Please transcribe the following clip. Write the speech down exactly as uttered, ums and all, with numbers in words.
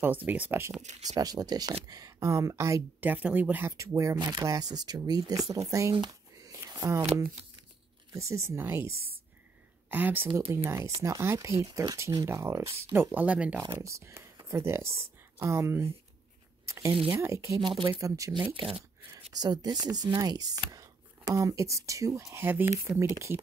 Supposed to be a special, special edition. Um, I definitely would have to wear my glasses to read this little thing. Um, this is nice. Absolutely nice. Now, I paid thirteen dollars, no, eleven dollars for this. Um, and yeah, it came all the way from Jamaica. So this is nice. Um, it's too heavy for me to keep.